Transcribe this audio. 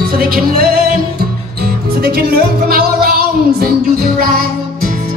So they can learn, so they can learn from our wrongs and do the right.